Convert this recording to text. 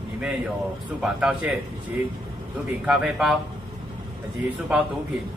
里面有数把刀械以及毒品咖啡包，以及数包毒品。